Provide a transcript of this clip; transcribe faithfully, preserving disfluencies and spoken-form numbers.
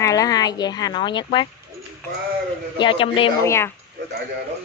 Hai lẻ hai về Hà Nội nha các bác. Giao trong đêm luôn nha.